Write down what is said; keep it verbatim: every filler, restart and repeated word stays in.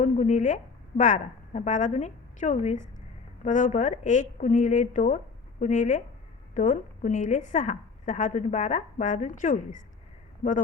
गुणिले बारा, बारा दुनी चोवीस, बरोबर एक गुणिले दोन गुणिले दोन गुणिले सहा, सहा दोन बारा, बारा दोन चोवीस, बरोबर.